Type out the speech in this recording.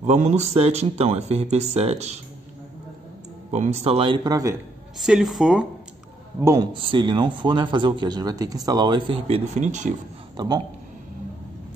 Vamos no 7 então, FRP 7. Vamos instalar ele para ver. Se ele for bom, se ele não for, né, fazer o que? A gente vai ter que instalar o FRP definitivo, tá bom?